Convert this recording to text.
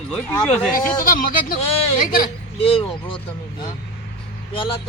લોહી પી ગયો છે. શું તો મગજનો નહીં કરે. બે હોભળો તમે બે. પેલા.